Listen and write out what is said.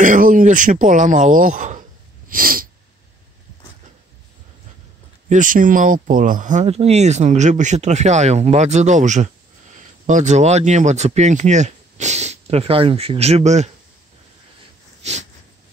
Bo im wiecznie pola mało. Wiecznie mało pola. Ale to nie jest, no grzyby się trafiają. Bardzo dobrze. Bardzo ładnie, bardzo pięknie. Trafiają się grzyby.